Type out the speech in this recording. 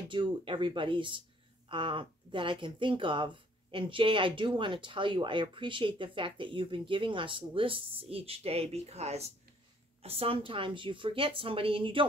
Do everybody's that I can think of. And Jay, I do want to tell you, I appreciate the fact that you've been giving us lists each day, because sometimes you forget somebody and you don't.